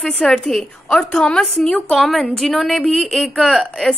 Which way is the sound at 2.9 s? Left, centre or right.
Centre.